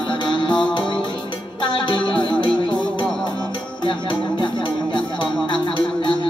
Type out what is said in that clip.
តែយាយអើយកូនបងយ៉ាងអូនយ៉ាងអូនយ៉ាងបងណាស់។